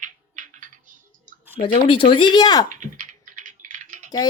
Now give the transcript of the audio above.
맞아, 우리 저질이야. 자,